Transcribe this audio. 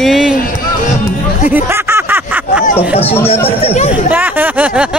Pagpasyon yata.